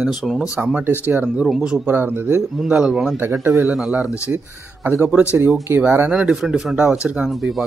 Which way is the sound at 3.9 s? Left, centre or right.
Centre.